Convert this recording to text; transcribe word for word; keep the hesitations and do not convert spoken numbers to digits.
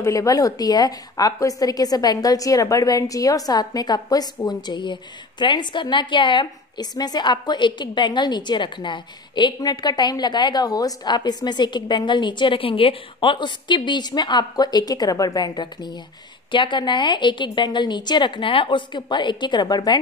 Available होती है। आपको इस तरीके से बैंगल चाहिए, रबड़ बैंड चाहिए और साथ में एक आपको स्पून चाहिए। फ्रेंड्स करना क्या है, इसमें से आपको एक एक बैंगल नीचे रखना है। एक मिनट का टाइम लगाएगा होस्ट। आप इसमें से एक एक बैंगल नीचे रखेंगे और उसके बीच में आपको एक एक रबड़ बैंड रखनी है। क्या करना है, एक एक बैंगल नीचे रखना है और उसके ऊपर एक एक रबड़ बैंड।